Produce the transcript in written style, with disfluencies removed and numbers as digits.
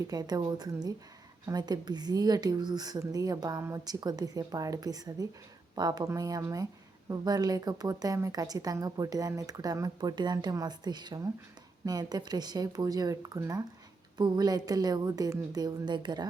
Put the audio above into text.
అయితే పోతుంది. ఆమె అయితే బిజీగా టీవీ చూస్తుంది. ఇక బామ్మ వచ్చి కొద్దిసేపు ఆడిపిస్తుంది. పాపం ఆమె ఎవ్వరు లేకపోతే ఆమె ఖచ్చితంగా పొట్టిదాన్ని ఎత్తుకుంటుంది. ఆమెకు పొట్టిదంటే మస్తు ఇష్టము. నేనైతే ఫ్రెష్ అయ్యి పూజ పెట్టుకున్నా. పువ్వులు అయితే లేవు దేవుని దగ్గర.